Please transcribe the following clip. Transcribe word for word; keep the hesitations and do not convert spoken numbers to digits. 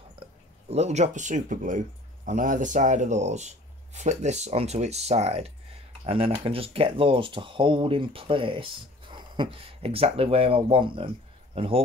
A little drop of super glue on either side of those, flip this onto its side, and then I can just get those to hold in place exactly where I want them, and hope.